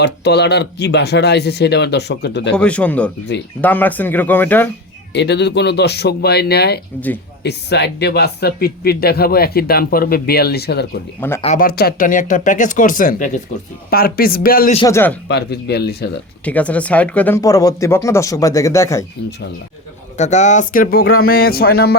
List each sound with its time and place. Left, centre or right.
0.0 s speech: left
2.6 s speech: centre
5.1 s speech: left
11.3 s speech: left
11.6 s speech: left
14.8 s speech: centre
15.3 s speech: left
16.4 s speech: centre
20.1 s speech: left